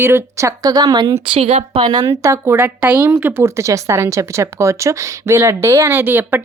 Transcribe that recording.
వీరు చక్కగా మంచిగా పనంతా కూడా టైంకి పూర్తి చేస్తారని చెప్పి చెప్పుకోవచ్చు. వీళ్ళ డే అనేది ఎప్పటి